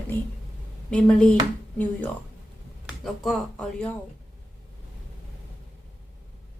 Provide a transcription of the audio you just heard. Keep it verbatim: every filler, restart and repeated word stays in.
นี้ Maybelline New York แล้วก็ L'Oreal.